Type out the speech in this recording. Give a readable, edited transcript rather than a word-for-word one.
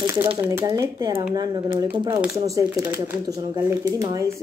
Queste qua sono le gallette, era un anno che non le compravo, sono secche perché appunto sono gallette di mais.